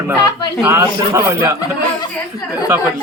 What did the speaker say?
आज तर सापडल्या सापडल्या.